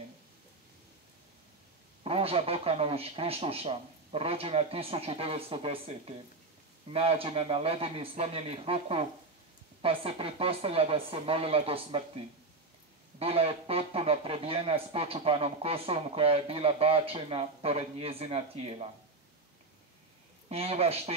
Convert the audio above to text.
Ruža Bokanović Krištuša, rođena 1910. Nađena na ledini slomljenih ruku, pa se pretpostavlja da se molila do smrti. Bila je potpuno prebijena s počupanom kosom koja je bila bačena pored njezina tijela. Iva.